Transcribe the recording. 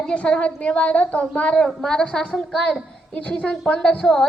રાજ્ય સરહદ મેવાડ હતો. મારો શાસનકાળ ઈસવીસન 1500.